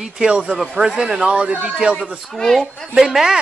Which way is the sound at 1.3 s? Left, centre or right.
Right.